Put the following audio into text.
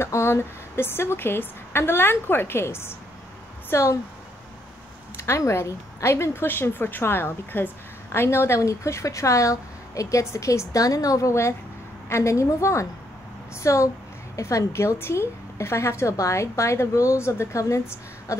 On the civil case and the land court case. So I'm ready. I've been pushing for trial because I know that when you push for trial, it gets the case done and over with, and then you move on. So if I'm guilty, if I have to abide by the rules of the covenants of